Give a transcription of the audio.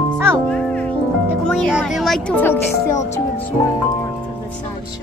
Oh, they're going on it. Yeah, they like to hold still to absorb the warmth of the sun.